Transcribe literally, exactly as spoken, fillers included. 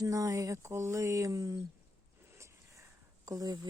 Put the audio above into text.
Знаю, коли, коли.